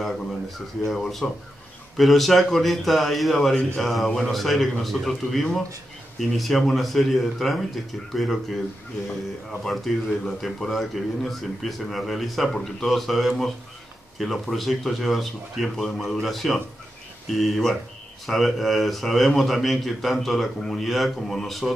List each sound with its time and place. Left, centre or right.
0.8 s speech: centre
9.7 s speech: centre